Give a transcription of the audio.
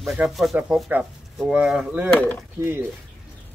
นะครับก็จะพบกับตัวเลื่อยที่